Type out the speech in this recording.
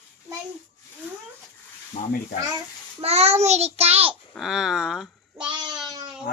మామిడికాయ. మామిడికాయ. ఆ.